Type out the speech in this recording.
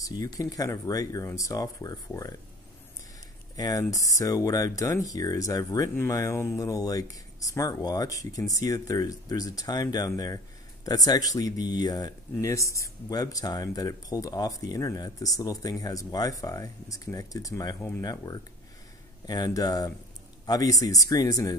So you can kind of write your own software for it. And so what I've done here is I've written my own little like smartwatch. You can see that there's a time down there. That's actually the NIST WebTime that it pulled off the internet. This little thing has Wi-Fi. It's connected to my home network. And obviously the screen isn't a